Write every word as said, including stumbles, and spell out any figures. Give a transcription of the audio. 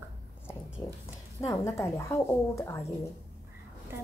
Thank you. Now, Natalia, how old are you?